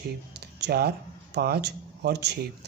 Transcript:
6, 4, 5 और 6।